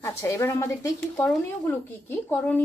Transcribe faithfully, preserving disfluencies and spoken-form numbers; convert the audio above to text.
আচ্ছা, এবার আমাদের দেখি করণীয়গুলো কি কি। করণীয়।